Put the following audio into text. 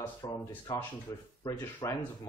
From discussions with British friends of